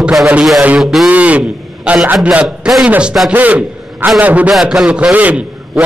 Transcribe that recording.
Waliya yuqim al-adla kay nastaqim ala hudakal qawim.